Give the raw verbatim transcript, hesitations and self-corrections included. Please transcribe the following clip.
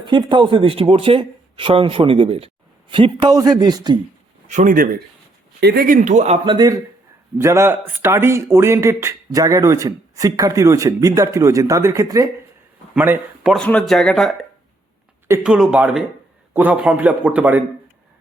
Fifth হাউসে দৃষ্টি পড়ছে স্বয়ং শনিদেবের। ফিফথ হাউসে দৃষ্টি শনিদেবের, এতে কিন্তু আপনাদের যারা স্টাডি ওরিয়েন্টেড জায়গায় রয়েছেন, শিক্ষার্থী রয়েছেন, বিদ্যার্থী রয়েছেন, তাদের ক্ষেত্রে মানে পড়াশোনার জায়গাটা একটু হলেও বাড়বে। কোথাও form fill up করতে পারেন।